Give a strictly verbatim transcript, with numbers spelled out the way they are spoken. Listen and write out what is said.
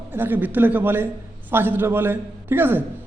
এটাকে বৃত্তলেখা বলে, পাচিত্র বলে, ঠিক আছে।